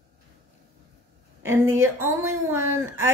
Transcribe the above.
And the only one I